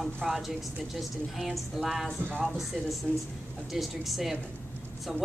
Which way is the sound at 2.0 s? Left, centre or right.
Left.